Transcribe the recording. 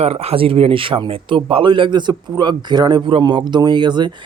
হাজির বিরিয়ানির সামনে। তো ভালোই লাগতেছে, পুরো ঘ্রাণে পুরো মগদম হয়ে গেছে।